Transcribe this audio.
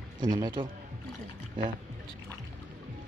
In the middle? Yeah.